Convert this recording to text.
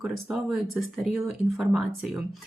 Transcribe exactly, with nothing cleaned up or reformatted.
Використовують застарілу інформацію.